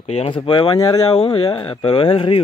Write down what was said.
Que ya no se puede bañar ya uno, ya, pero es el río.